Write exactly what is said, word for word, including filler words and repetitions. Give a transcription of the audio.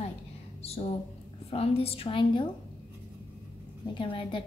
So from this triangle we can write that.